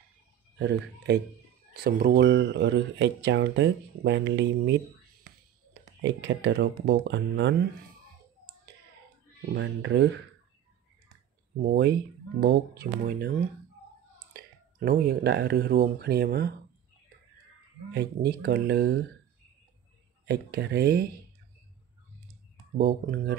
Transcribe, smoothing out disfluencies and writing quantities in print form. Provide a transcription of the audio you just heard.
ឫស x សម្រួលឫស x ចោលទៅបាន limit x ខិតទៅរកបូកអនន្តបានឫស1បូកជាមួយនឹងនោះយើងដាក់ឫសរួមគ្នាមក x នេះក៏លើ x ការ៉េបូកនឹង